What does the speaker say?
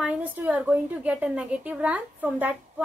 -2 you are going to get a negative ramp. From that